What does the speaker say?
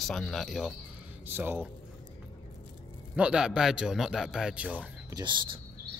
Sunlight, yo. So not that bad, yo. Not that bad, yo. But just.